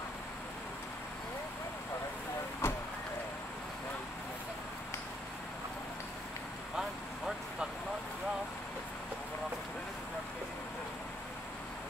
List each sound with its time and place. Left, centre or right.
2.6 s vehicle: left
6.8 s vehicle: centre